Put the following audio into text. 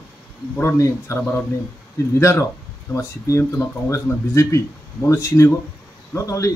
Borokni sara Bharat ni leader rok, tama CPM, tama Congress, tama BJP, bono sinigo. Not only.